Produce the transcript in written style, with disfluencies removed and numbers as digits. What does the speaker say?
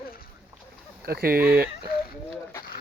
ก็คือ